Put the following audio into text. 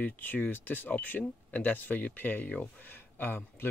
You choose this option, and that's where you pair your